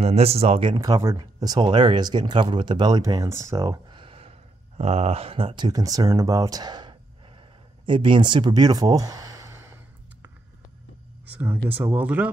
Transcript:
And then this is all getting covered. This whole area is getting covered with the Bellypans, so not too concerned about it being super beautiful. So I guess I'll weld it up.